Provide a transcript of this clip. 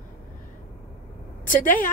Today,